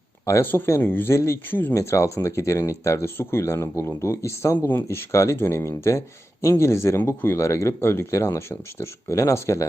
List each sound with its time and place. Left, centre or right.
0.3 s speech: left
4.5 s speech: left
7.4 s speech: left